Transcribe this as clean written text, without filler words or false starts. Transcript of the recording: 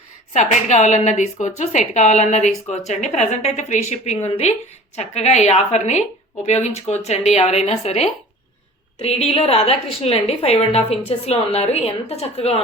Separate కావాలన్నా తీసుకోవచ్చు, set కావాలన్నా తీసుకోవచ్చు అండి. ప్రజెంట్ అయితే ఫ్రీ షిప్పింగ్ ఉంది. చక్కగా ఈ ఆఫర్ని ఉపయోగించుకోవచ్చండి ఎవరైనా సరే. 3Dలో రాధాకృష్ణులు అండి, 5.5 ఇంచెస్లో ఉన్నారు. ఎంత చక్కగా.